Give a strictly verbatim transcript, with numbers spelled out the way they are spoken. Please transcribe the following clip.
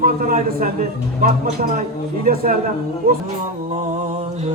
Tanay da sende. Fatma Tanay, İlyas Erdem, Osman.